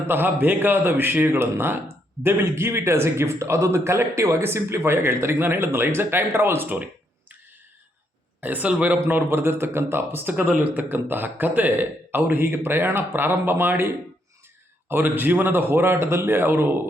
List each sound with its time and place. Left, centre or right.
0.1 s a man's voice: right
8.4 s a man's voice: right
9.0 s a man's voice: right
10.3 s a man's voice: right